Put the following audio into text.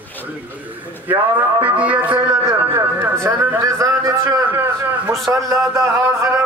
Ya Rabbi niyet eyledim. Senin rızan için musallada hazır.